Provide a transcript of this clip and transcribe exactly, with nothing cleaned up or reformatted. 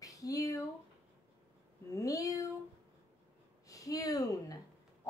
Pew, mew, hewn.